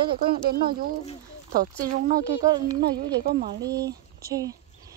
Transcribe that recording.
Có đến nó vô thổ chỉ dùng nó kia có nó vô gì có mà đi chơi.